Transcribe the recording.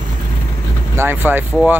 954.